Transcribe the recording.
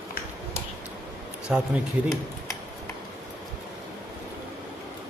साथ में खीरी।